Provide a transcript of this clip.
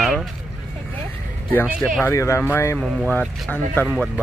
Yang setiap hari ramai memuat antar muat.